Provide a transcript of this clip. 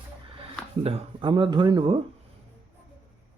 দেখো, আমরা ধরে নেব।